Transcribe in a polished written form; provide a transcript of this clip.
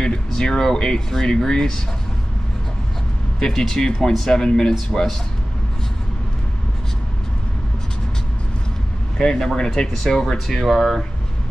083 degrees, 52.7 minutes west. Okay, and then we're going to take this over to our